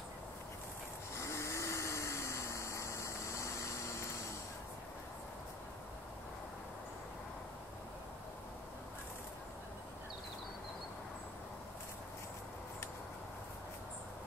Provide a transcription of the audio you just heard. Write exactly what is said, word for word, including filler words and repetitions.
(no speech)